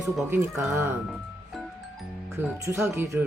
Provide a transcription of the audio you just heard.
계속 먹이니까 그 주사기를.